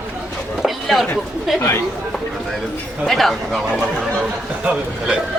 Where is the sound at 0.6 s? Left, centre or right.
Centre.